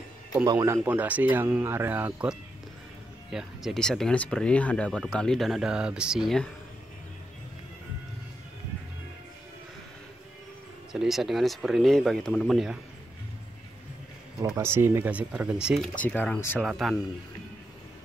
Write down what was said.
Pembangunan pondasi yang area got ya. Jadi settingannya seperti ini, ada batu kali dan ada besinya. Jadi settingannya seperti ini bagi teman-teman ya. Lokasi Mega Regency Cikarang Selatan.